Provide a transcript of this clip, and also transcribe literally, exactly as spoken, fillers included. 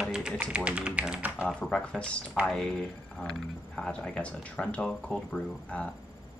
It's your boy Liam here. Uh, for breakfast, I um, had, I guess, a Trento cold brew at